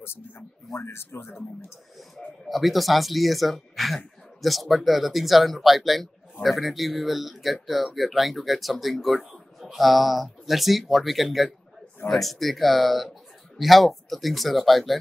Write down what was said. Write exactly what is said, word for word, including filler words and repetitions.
Or something you want to disclose at the moment? अभी तो सांस ली है sir, just but uh, the things are under pipeline. Definitely we will get, uh, we are trying to get something good. Uh, let's see what we can get. Let's take, uh, we have the things in the pipeline.